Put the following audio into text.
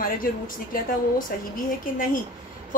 हमारे जो रूट्स निकला था वो सही भी है कि नहीं।